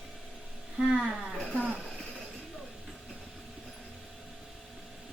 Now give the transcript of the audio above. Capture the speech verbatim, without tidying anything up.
Ha, tamam.